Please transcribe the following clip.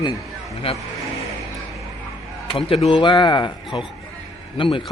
หนึ่งนะครับ ผมจะดูว่าเขา น้ำหมึก